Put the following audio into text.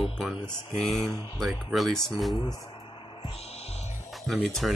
On this game, like really smooth. Let me turn